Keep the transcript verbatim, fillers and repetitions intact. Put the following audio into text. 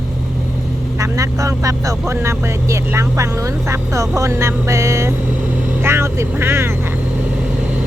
ลำนักกล้องทรัพย์โสพล number เจ็ดลำฝั่งนู้นทรัพย์โสพล number เก้าสิบห้าค่ะ